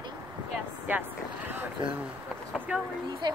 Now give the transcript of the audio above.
Yes. Yes. Go. He's going.